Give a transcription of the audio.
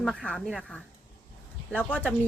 มะขามนี่แหละค่ะ แล้วก็จะมี